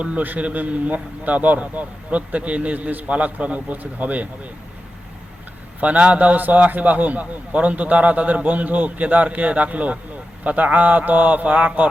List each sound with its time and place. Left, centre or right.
0.2 s a man's voice: right
5.8 s a man's voice: right